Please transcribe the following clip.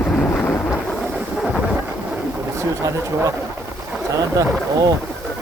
우리 지우 자세 좋아. 잘한다. 어.